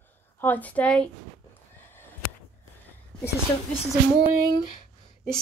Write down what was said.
Hi, today this is a morning. This